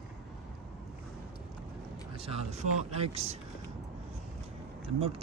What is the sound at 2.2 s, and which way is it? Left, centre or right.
Speech, centre.